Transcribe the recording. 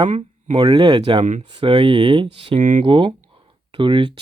몰래잠, 서희, 신구, 둘.